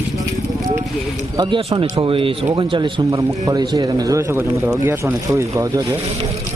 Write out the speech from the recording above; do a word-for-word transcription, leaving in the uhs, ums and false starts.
અગિયારસો ને છવ્વીસ, ઓગણચાલીસ નંબર મગફળી છે. તમે જોઈ શકો છો મિત્રો, અગિયારસો ને છવ્વીસ ભાવ જો છે.